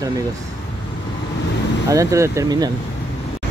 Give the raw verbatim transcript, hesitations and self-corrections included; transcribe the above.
Amigos, adentro del terminal.